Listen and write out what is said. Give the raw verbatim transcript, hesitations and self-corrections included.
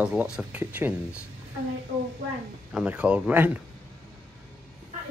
There's lots of kitchens. And they're called Wren. And they're called Wren.